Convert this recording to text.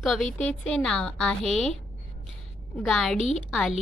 कवितेचे नाव आहे गाडी आली.